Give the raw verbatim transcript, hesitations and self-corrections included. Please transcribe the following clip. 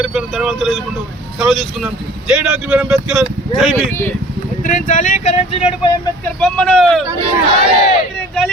ధన్యవాదాలు తెలియజేసుకుంటూ సెలవు తీసుకున్నాను. జై డాక్టర్ బిఆర్ అంబేద్కర్, జై భీమ్. ముద్రించాలి కరెన్సీ నోటుపై అంబేద్కర్ బొమ్మను. ముద్రించాలి.